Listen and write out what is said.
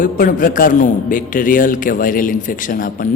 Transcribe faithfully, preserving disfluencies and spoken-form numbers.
કોઈ પણ પ્રકારનું બેક્ટેરિયલ કે વાયરલ ઇન્ફેક્શન આપણને.